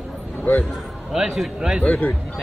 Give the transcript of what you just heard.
Royal sweet, royal sweet.